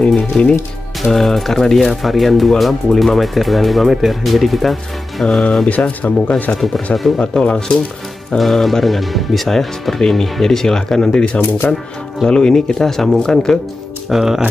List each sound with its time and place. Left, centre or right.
0.3 s speech: centre
1.0 s speech: centre
5.2 s speech: centre
5.7 s speech: left
7.2 s speech: centre
8.4 s speech: centre; by 11.8 s left
12.3 s speech: centre
14.0 s speech: centre